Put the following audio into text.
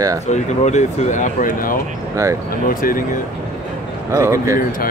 Yeah. So you can rotate it through the app right now. Right. I'm rotating it. Oh, okay.